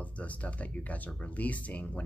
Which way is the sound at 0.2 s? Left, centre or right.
Left.